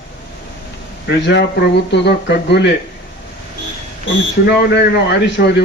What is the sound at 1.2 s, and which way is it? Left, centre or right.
A man's voice, left.